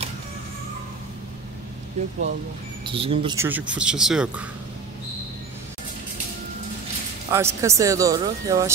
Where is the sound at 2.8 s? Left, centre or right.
Right.